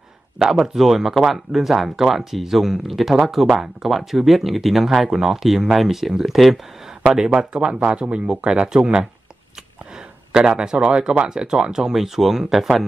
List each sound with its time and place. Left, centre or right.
0.4 s speech: centre
7.3 s speech: centre